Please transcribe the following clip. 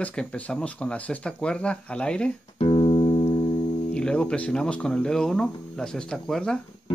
Es que empezamos con la sexta cuerda al aire y luego presionamos con el dedo 1 la sexta cuerda.